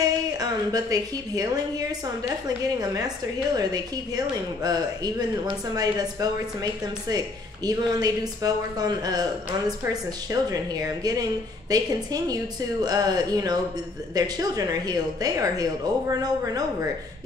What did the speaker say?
But they keep healing here, so I'm definitely getting a master healer. They keep healing, even when somebody does spell work to make them sick, even when they do spell work on this person's children here. I'm getting they continue to, you know, their children are healed. They are healed over and over and over.